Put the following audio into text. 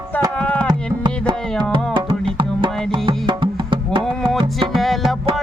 என் இதயம் துடிக்குமடி, உன் மூச்சு மேல.